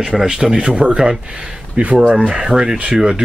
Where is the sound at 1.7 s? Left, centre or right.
Right.